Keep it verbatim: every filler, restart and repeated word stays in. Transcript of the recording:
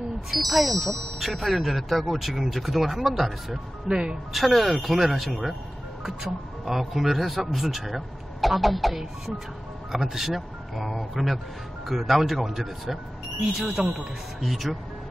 칠, 팔 년 전? 칠, 팔 년 전에 따고 지금 이제 그동안 한 번도 안 했어요? 네. 차는 구매를 하신 거예요? 그쵸. 아, 구매를 해서 무슨 차예요? 아반떼 신차. 아반떼 신형? 어, 그러면 그 나온 지가 언제 됐어요? 이 주 정도 됐어요. 이 주?